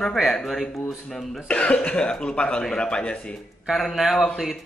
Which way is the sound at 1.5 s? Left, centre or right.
Left.